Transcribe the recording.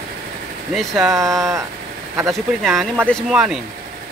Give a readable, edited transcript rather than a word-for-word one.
Ini kata supirnya, ini mati semua nih.